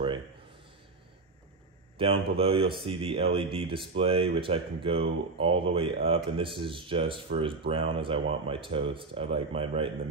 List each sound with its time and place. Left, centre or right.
2.0 s speech: right